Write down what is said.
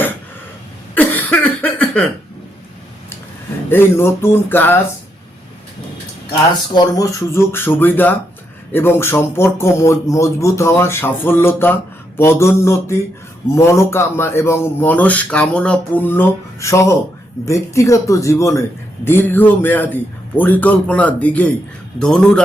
এই নতুন কাজকর্ম, সুযোগ সুবিধা এবং সম্পর্ক মজবুত হওয়া, সাফল্যতা, পদোন্নতি, এবং মনস্কামনা পূর্ণ সহ ব্যক্তিগত জীবনে দীর্ঘমেয়াদী পরিকল্পনার দিকেই ধনু।